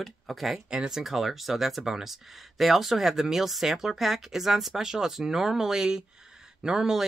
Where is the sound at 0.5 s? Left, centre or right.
Centre.